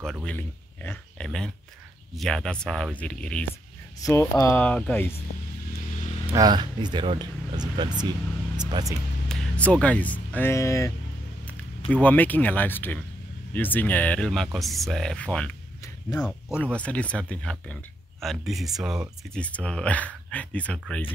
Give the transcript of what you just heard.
God willing. Yeah, amen. Yeah, that's how it is. So guys, this is the road, as you can see, it's passing. So guys, we were making a live stream using a Real Marcos phone. Now all of a sudden something happened, and this is so crazy.